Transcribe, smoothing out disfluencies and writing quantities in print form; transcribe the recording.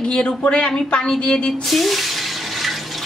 ঘিয়ের উপরে আমি পানি দিয়ে দিচ্ছি।